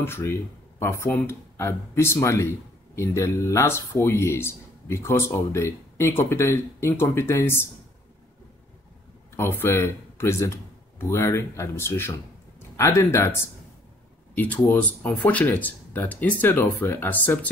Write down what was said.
Country performed abysmally in the last 4 years because of the incompetence of President Buhari administration, adding that it was unfortunate that instead of accepting